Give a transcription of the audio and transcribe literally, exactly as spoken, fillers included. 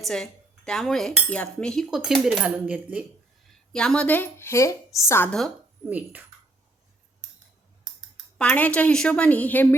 आहे, त्यामुळे यात मी ही कोथिंबीर घालून घेतली. यामध्ये हे साधं मीठ, पाण्याच्या हिशोबाने हे मीठ.